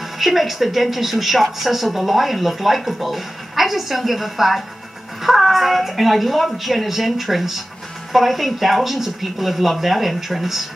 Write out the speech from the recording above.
She makes the dentist who shot Cecil the Lion look likable. I just don't give a fuck. Hi! And I love Jenna's entrance, but I think thousands of people have loved that entrance.